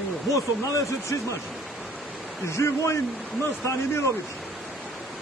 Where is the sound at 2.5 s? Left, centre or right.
Left.